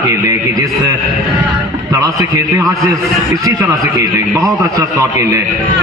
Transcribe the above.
खेल रहे हैं कि जिस तरह से खेलते हैं आज इसी तरह से खेल रहे हैं, बहुत अच्छा शॉट खेल रहे हैं।